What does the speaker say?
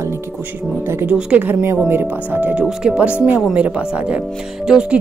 की कोशिश में होता है कि जो उसके घर में है वो मेरे पास आ जाए, जो उसके पर्स में है वो मेरे पास आ जाए, जो उसकी।